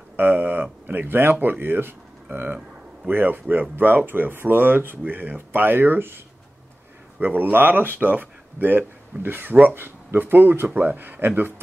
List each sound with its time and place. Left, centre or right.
0.1 s speech: right